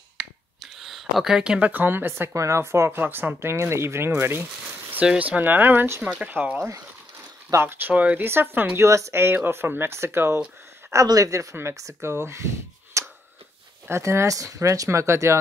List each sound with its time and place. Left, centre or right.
0.2 s finger snapping: centre
1.6 s speech: right
2.3 s speech: right
3.0 s speech: right
5.2 s speech: right
6.0 s speech: right
7.9 s speech: centre
8.2 s speech: right
8.8 s speech: right
11.1 s speech: right
11.5 s speech: right
13.0 s a sound: right
13.8 s speech: right